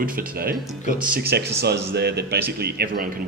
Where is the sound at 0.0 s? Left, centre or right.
Right.